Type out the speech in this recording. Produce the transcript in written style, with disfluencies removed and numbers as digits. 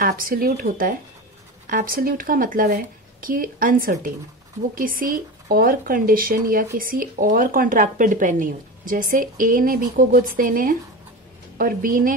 Absolute होता है। Absolute का मतलब है कि अनसर्टेन, वो किसी और कंडीशन या किसी और कॉन्ट्रैक्ट पे डिपेंड नहीं होता। जैसे ए ने बी को गुड्स देने हैं और बी ने